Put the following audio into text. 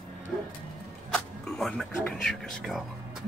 My Mexican sugar skull.